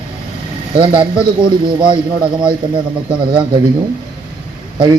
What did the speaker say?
ഏതാണ്ട് 50 കോടി രൂപ ഇതിനോടകമായി തന്നെ നമുക്ക് നൽകാൻ കഴിഞ്ഞു.